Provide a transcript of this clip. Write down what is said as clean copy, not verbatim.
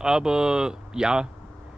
Aber ja.